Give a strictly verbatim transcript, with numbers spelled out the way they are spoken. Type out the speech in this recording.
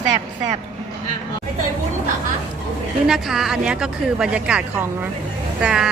แซบแซบ นี่นะคะ อันเนี้ยก็คือบรรยากาศของ ร้าน